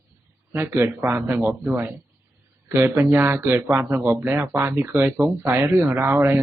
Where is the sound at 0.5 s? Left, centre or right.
Right.